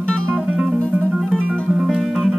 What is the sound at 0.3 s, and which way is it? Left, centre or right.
Music, right.